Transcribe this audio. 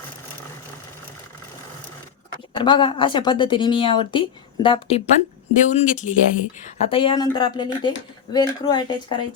तर बघा, अशा पद्धतीने मी यावरती दाबटीप पण देऊन घेतलेली आहे. आता यानंतर आपल्याला इथे वेलक्रो अटॅच करायची.